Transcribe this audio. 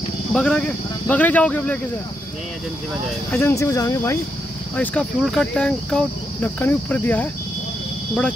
बगरा के बगरे जाओगे अब लेके से? नहीं, एजेंसी में जाएगा। एजेंसी में जाएंगे भाई। और इसका फ्यूल का टैंक का ढक्कन भी ऊपर दिया है, बड़ा।